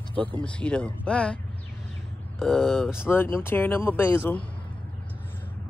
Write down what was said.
Fuck a mosquito. Bye. Slug them tearing up my basil.